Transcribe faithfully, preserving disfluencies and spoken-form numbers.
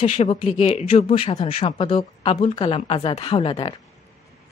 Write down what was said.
স্বেচ্ছাসেবক লীগের যুগ্ম সাধারণ সম্পাদক আবুল কালাম আজাদ হাওলাদার।